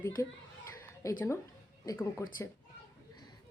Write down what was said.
দিকে, এই জন্য এরকম করছে।